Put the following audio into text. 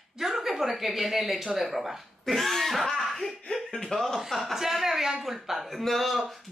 Yo creo que porque viene el hecho de robar. No. Ya me habían culpado. No.